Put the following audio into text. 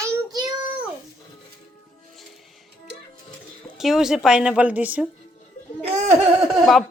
કેવું છે પાઇનેપલ, દીસુ?